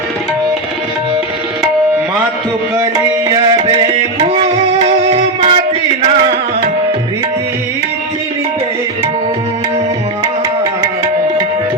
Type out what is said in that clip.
ಮಾತು ಕಲಿಯಬೇಕು, ಮಾತಿನ ರೀತಿ ತಿಳಿಬೇಕು.